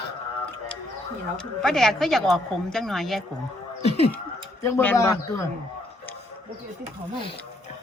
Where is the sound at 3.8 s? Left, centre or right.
Centre.